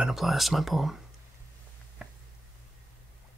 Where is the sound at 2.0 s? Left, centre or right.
Centre.